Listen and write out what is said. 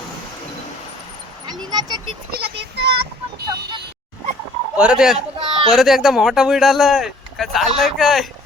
आणि टिचकीला देतात पण समजत. परत एकदा मोठा बीड आलाय. काय चाललंय काय?